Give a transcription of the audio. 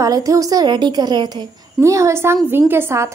वाले थे उसे रेडी कर रहे थे। निये हुएसांग विंग के साथ।